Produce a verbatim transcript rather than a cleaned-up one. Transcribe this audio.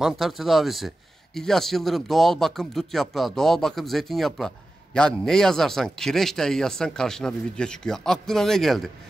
Mantar tedavisi, İlyas Yıldırım doğal bakım dut yaprağı, doğal bakım zeytin yaprağı. Ya ne yazarsan, kireç dahi yazsan karşına bir video çıkıyor. Aklına ne geldi?